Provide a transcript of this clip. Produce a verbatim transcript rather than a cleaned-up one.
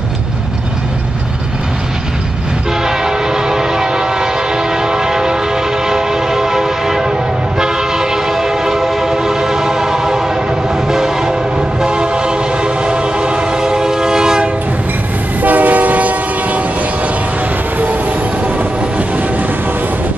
(no speech)